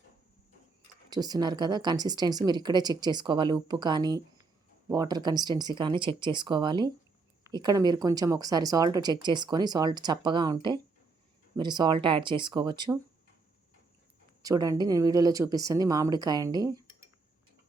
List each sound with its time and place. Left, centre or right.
1.1 s a woman's voice: centre
14.4 s a woman's voice: centre